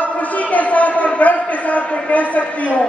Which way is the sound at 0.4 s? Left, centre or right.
Left.